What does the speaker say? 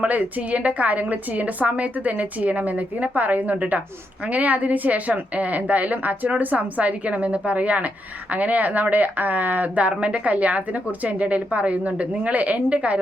നമ്മൾ ചെയ്യേണ്ട കാര്യങ്ങൾ ചെയ്യേണ്ട സമയത്ത് തന്നെ ചെയ്യണമെന്നൊക്കെ ഇങ്ങനെ പറയുന്നുണ്ട് കേട്ടോ. അങ്ങനെ അതിനുശേഷം എന്തായാലും അച്ഛനോട് സംസാരിക്കണമെന്ന് പറയാണ്. അങ്ങനെ നമ്മുടെ ധർമ്മന്റെ കല്യാണത്തിനെ കുറിച്ച് എന്റെ ഇടയിൽ പറയുന്നുണ്ട്. നിങ്ങൾ എന്റെ കാര്യം